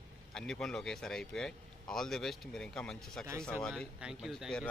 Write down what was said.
అన్ని పనులు ఒకేసారి అయిపోయాయి. All the best. మీరు ఇంకా మంచి సక్సెస్ అవ్వాలి. Thank you. మంచి పేరు.